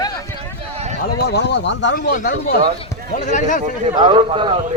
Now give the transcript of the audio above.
ভালো বল, ভালো বল, ভালো, দারুণ বল, দারুণ বল। বল। দারুণ খেলা।